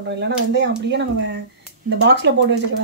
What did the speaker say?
இல்லைன்னா வெந்தயம் அப்படியே நம்ம இந்த பாக்ஸில் போட்டு வச்சுக்க.